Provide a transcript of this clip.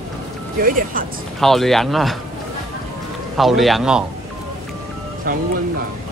有一点 hot。好凉啊，好凉哦。常温啊。